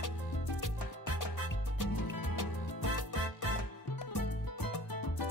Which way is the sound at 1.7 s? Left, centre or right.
Left.